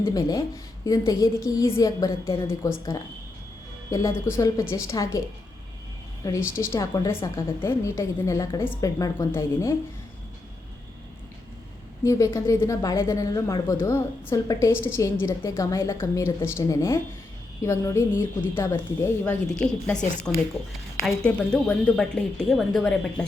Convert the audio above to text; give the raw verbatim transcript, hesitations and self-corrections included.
ಮೇಲೆ ಇದನ್ನು ತೆಗೆಯೋದಕ್ಕೆ ಈಸಿಯಾಗಿ ಬರುತ್ತೆ ಅನ್ನೋದಕ್ಕೋಸ್ಕರ ಎಲ್ಲದಕ್ಕೂ ಸ್ವಲ್ಪ ಜಸ್ಟ್ ಹಾಗೆ ನೋಡಿ, ಇಷ್ಟಿಷ್ಟೇ ಹಾಕ್ಕೊಂಡ್ರೆ ಸಾಕಾಗುತ್ತೆ. ನೀಟಾಗಿ ಇದನ್ನೆಲ್ಲ ಕಡೆ ಸ್ಪ್ರೆಡ್ ಮಾಡ್ಕೊತಾ ಇದ್ದೀನಿ. ನೀವು ಬೇಕಂದರೆ ಇದನ್ನು ಬಾಳೆದೆಲೆನಲ್ಲೂ ಮಾಡ್ಬೋದು, ಸ್ವಲ್ಪ ಟೇಸ್ಟ್ ಚೇಂಜ್ ಇರುತ್ತೆ, ಘಮ ಎಲ್ಲ ಕಮ್ಮಿ ಇರುತ್ತೆ ಅಷ್ಟೇನೆ. ಇವಾಗ ನೋಡಿ ನೀರು ಕುದೀತಾ ಬರ್ತಿದೆ. ಇವಾಗ ಇದಕ್ಕೆ ಹಿಟ್ಟನ್ನ ಸೇರಿಸ್ಕೊಬೇಕು. ಅಳತೆ ಬಂದು ಒಂದು ಬಟ್ಲು ಹಿಟ್ಟಿಗೆ ಒಂದೂವರೆ ಬಟ್ಲಷ್ಟು.